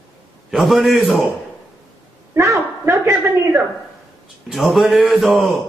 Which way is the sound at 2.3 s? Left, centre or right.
Right.